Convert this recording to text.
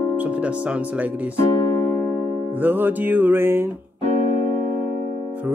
Something that sounds like this. Lord, you reign.